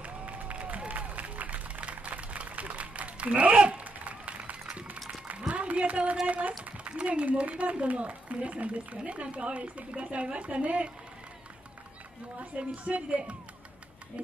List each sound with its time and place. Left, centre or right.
0.0 s applause: right
1.8 s a sound: right
6.2 s speech: right
12.4 s speech: right